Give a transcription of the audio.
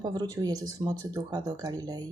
Powrócił Jezus w mocy ducha do Galilei.